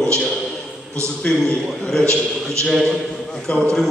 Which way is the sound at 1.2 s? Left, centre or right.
Centre.